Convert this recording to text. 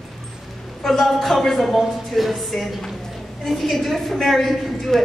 For love covers a multitude of sin. And if he can do it for Mary, he can do it.